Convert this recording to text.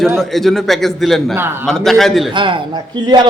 এই জন্য প্যাকেজ দিলেন না, মানে দেখাই দিলেন। হ্যাঁ, না, ক্লিয়ার।